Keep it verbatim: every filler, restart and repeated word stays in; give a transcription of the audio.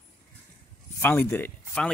Finally did it. Finally.